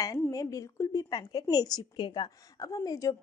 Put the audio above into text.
Pan में बिल्कुल भी पैनकेक नहीं चिपकेगा। अब हमें जो